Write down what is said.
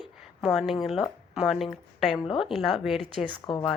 Morning టైంలో ఇలా వేడి చేసుకోవాలి.